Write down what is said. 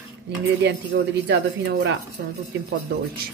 Gli ingredienti che ho utilizzato finora sono tutti un po' dolci.